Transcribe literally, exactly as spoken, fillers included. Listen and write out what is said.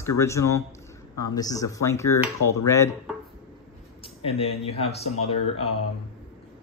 Original. Um, this is a flanker called Red. And then you have some other um,